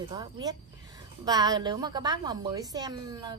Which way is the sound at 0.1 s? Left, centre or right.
Centre.